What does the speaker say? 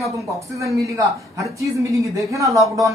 तुमको ऑक्सीजन मिलेगा, हर चीज मिलेगी। देखे ना लॉकडाउन।